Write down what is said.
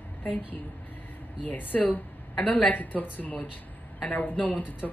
Thank you. Yeah, so I don't like to talk too much, and I would not want to talk.